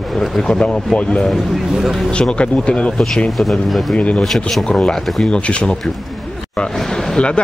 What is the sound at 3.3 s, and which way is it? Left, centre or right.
Speech, centre.